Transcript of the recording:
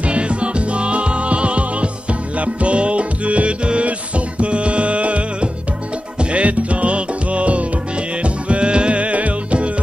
Ses enfants. La porte de son cœur est encore bien ouverte.